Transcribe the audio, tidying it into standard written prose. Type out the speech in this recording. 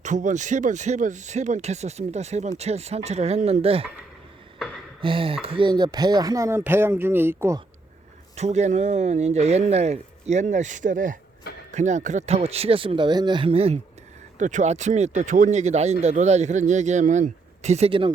두 번, 세 번, 세 번, 세 번 캤었습니다. 세 번 산채를 했는데, 예, 그게 이제 하나는 배양 중에 있고, 두 개는 이제 옛날 시절에 그냥 그렇다고 치겠습니다. 왜냐하면 또 아침이 또 좋은 얘기도 아닌데 노다지 그런 얘기하면 뒤새기는.